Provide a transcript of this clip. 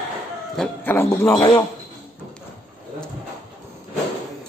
Kanang bugnaw kayo.